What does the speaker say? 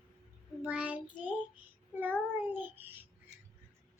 Bali. Loli.